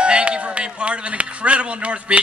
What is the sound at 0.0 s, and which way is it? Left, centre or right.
A man's voice, right.